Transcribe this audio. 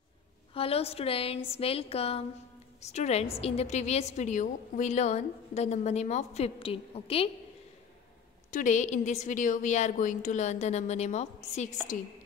Hello students, welcome. Students, in the previous video we learned the number name of 15, okay? Today in this video we are going to learn the number name of 16.